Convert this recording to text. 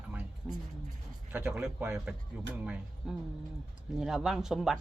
ใหม่ เขาเจ้าก็เลยปล่อยไปอยู่เมืองใหม่ นี่ล่ะวังสมบัติ